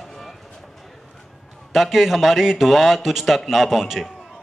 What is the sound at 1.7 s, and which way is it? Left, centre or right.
A man's voice, centre.